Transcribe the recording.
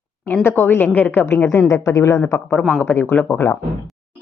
எந்த கோவில் எங்கே இருக்குது அப்படிங்கிறது இந்த பதிவில் வந்து பார்க்க போகிறோம். வாங்க பதிவுக்குள்ளே போகலாம்.